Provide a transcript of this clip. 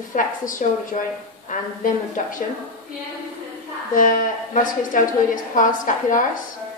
Flexes shoulder joint and limb abduction. The musculus deltoideus pars scapularis.